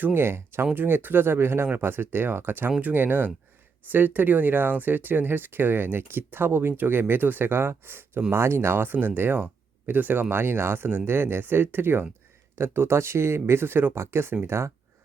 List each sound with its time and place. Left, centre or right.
0.0 s speech: right